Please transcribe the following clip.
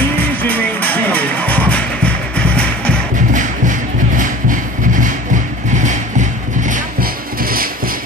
Please remain seated.